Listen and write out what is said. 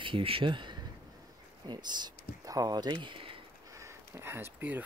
Fuchsia. It's hardy. It has beautiful.